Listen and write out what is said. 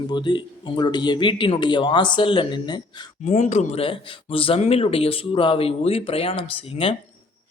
போது உங்களுடைய வீட்டினுடைய வாசல்ல நின்று 3 முறை முஸம்மிலுடைய சூறாவை ஓதி பிரயாணம் செய்யுங்க.